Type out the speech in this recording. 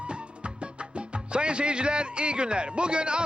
Sayın seyirciler, iyi günler. Bugün